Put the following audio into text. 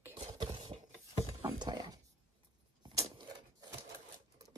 Antar jeg.